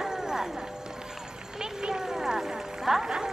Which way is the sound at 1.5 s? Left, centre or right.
Centre.